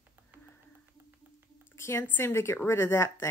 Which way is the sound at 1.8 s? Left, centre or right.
Left.